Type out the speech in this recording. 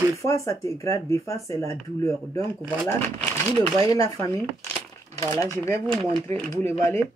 Des fois, ça te gratte, des fois, c'est la douleur. Donc, voilà, vous le voyez, la famille. Voilà, je vais vous montrer, vous le voyez.